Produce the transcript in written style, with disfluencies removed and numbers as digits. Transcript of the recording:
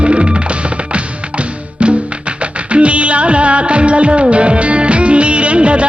నీలాల కళ్ళలో నీరెండ.